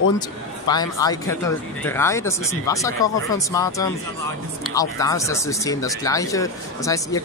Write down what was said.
Und beim iKettle 3, das ist ein Wasserkocher von Smarta, auch da ist das System das gleiche. Das heißt, ihr